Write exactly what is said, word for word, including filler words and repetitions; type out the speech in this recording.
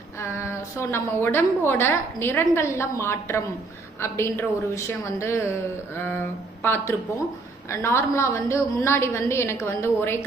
So நம்ம உடம்போட நிறங்களில் மாற்றம் அப்படின்ற ஒரு விஷயம் வந்து பார்த்துருப்போம். நார்மலாக வந்து முன்னாடி வந்து எனக்கு வந்து ஒரே.